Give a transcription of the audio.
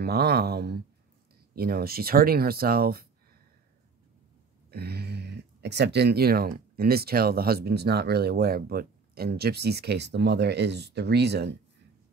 Mom, you know, she's hurting herself. Except in, you know, in this tale, the husband's not really aware, but in Gypsy's case, the mother is the reason.